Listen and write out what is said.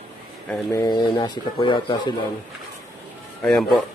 Ay, may nasita po yata sila. Ano. Ayan po.